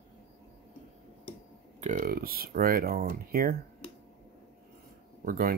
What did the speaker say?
Goes right on here. We're going